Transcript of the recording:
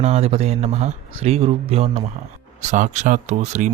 గణాధిపతయే నమః. శ్రీ గురుభ్యో నమః. సాక్షాత్తు శ్రీ.